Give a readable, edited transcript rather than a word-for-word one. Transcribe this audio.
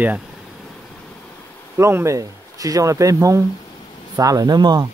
Looj Mem tsis zoo li peb Hmoob xav lawm nawb mog.